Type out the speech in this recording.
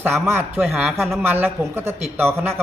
สามารถช่วยหาค่าน้ำมันและผมก็จะติดต่อคณะ